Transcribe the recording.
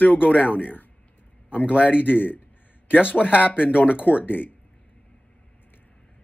Still go down there. I'm glad he did. Guess what happened on the court date?